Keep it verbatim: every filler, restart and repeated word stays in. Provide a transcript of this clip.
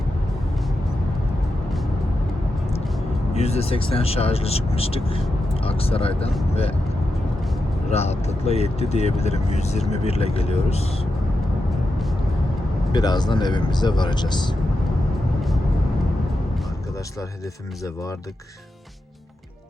yüzde seksen şarjlı çıkmıştık Aksaray'dan ve rahatlıkla yetti diyebilirim. yüz yirmi bir ile geliyoruz. Birazdan evimize varacağız. Arkadaşlar, hedefimize vardık.